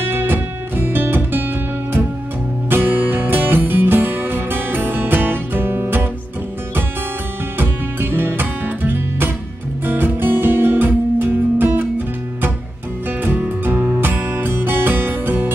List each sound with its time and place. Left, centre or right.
0.1 s music: right
2.7 s music: right
7.5 s music: right
13.2 s music: right